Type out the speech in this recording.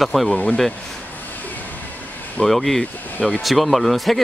닷컴에 보면. 근데 뭐 여기 직원 말로는 3개.